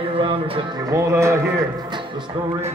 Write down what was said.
Rounders, if you wanna hear the story.